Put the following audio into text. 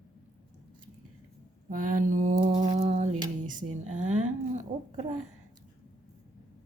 Paano linisin ang okra?